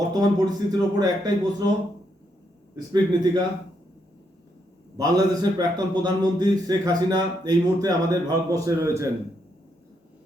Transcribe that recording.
বর্তমান পরিস্থিতির ওপরে একটাই প্রশ্ন, স্পিড নীতিকা, বাংলাদেশের প্রাক্তন প্রধানমন্ত্রী শেখ হাসিনা এই মুহূর্তে আমাদের ভারতবর্ষে রয়েছেন।